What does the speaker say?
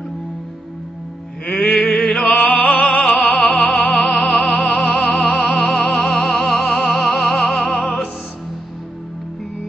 Hélas!